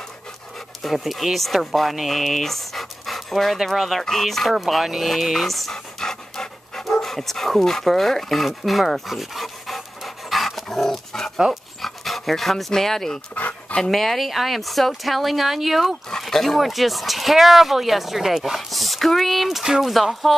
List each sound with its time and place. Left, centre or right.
0.8 s speech: centre
4.6 s pant: centre
11.8 s speech: centre
13.3 s dog: left
13.8 s speech: centre